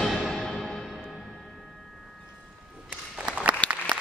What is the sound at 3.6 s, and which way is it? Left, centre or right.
Applause, left.